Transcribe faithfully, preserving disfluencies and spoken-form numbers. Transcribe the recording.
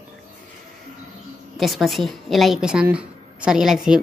त्यसपछि यसलाई इक्वेसन, सरी, यसलाई थ्री।